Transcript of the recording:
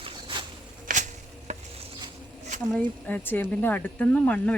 നമ്മൾ ഈ ചേമ്പിന്റെ അടുത്തുനിന്ന് മണ്ണ്.